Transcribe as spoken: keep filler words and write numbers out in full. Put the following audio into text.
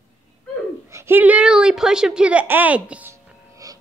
He literally pushed him to the edge.